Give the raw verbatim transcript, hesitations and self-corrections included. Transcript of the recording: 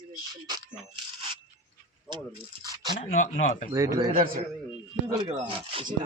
है ना? No no. Wait wait. इधर से।